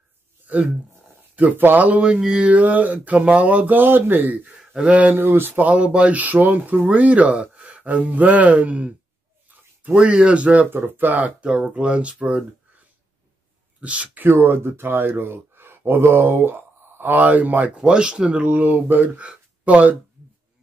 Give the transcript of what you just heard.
The following year, Kamala Gardner. And then it was followed by Sean Clarita. And then 3 years after the fact, Derek Lunsford secured the title. Although I might question it a little bit, but